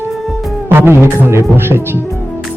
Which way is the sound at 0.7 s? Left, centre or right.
Right.